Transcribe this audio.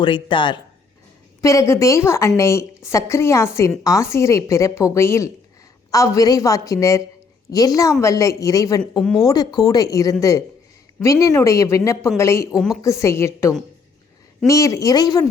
உரைத்தார். பிறகு தேவ அன்னை சக்கரியாசின் ஆசீரை பெறப்போகையில் அவ்விறைவாக்கினர், எல்லாம் வல்ல இறைவன் உம்மோடு கூட இருந்து விண்ணினுடைய விண்ணப்பங்களை உமக்கு செய்யட்டும். நீர் இறைவன்.